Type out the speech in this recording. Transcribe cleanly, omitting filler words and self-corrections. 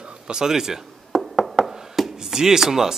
Посмотрите. Здесь у нас.